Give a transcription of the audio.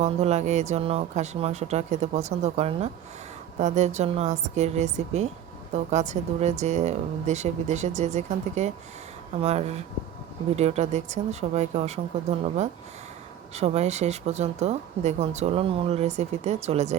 গন্ধ লাগে, এই জন্য খাসির মাংসটা খেতে পছন্দ করেন না, তাদের জন্য আজকের রেসিপি। তো কাছে দূরে যে দেশে বিদেশে যে যেখান থেকে আমার ভিডিওটা দেখছেন সবাইকে অসংখ্য ধন্যবাদ। সবাই শেষ পর্যন্ত দেখুন। চলুন মূল রেসিপিতে চলে যাই।